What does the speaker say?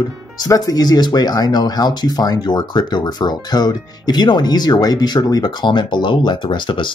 So that's the easiest way I know how to find your crypto referral code. If you know an easier way, be sure to leave a comment below. Let the rest of us